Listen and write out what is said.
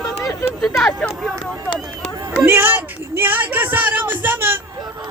Üzüntüden çok yoruldum. Nihal Kasa aramızda mı?